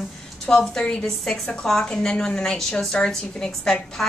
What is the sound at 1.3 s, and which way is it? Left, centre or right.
A woman's voice, centre.